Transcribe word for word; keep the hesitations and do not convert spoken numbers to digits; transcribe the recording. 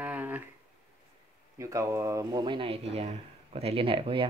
Nhu cầu mua máy này thì có thể liên hệ với em.